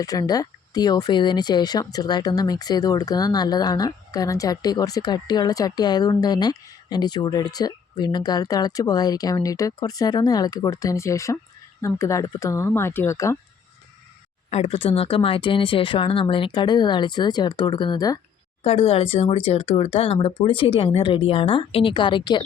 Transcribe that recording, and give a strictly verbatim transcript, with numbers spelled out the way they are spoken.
ട്ടുണ്ട്. തീ ഓഫ് ചെയ്തതിന് ശേഷം ചെറുതായിട്ടൊന്ന് മിക്സ് ചെയ്ത് കൊടുക്കുന്നത് നല്ലതാണ്. കാരണം ചട്ടി കുറച്ച് കട്ടിയുള്ള ചട്ടി ആയതുകൊണ്ട് തന്നെ അതിന്റെ ചൂടടിച്ച് വീണ്ടും കറി തിളച്ച് പോകാതിരിക്കാൻ വേണ്ടിയിട്ട് കുറച്ച് നേരം ഒന്ന് ഇളക്കി കൊടുത്തതിന് ശേഷം നമുക്കിത് അടുപ്പത്തുനിന്നൊന്ന് മാറ്റി വെക്കാം. അടുപ്പത്തു നിന്നൊക്കെ മാറ്റിയതിന് ശേഷമാണ് നമ്മളിനി കടുക് താളിച്ചത് ചേർത്ത് കൊടുക്കുന്നത്. കടുക് താളിച്ചതും കൂടി ചേർത്ത് കൊടുത്താൽ നമ്മുടെ പുളിശ്ശേരി അങ്ങനെ റെഡിയാണ്. ഇനി കറിക്ക്.